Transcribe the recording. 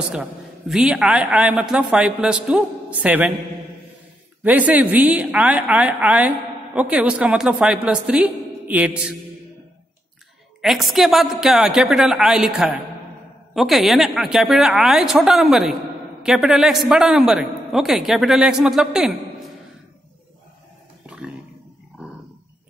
उसका VII मतलब 5 + 2 7। वैसे VIII, okay, उसका मतलब 5 + 3 8। X के बाद क्या कैपिटल I लिखा है, ओके, यानी कैपिटल I छोटा नंबर है, कैपिटल एक्स बड़ा नंबर है, okay, capital x मतलब 10।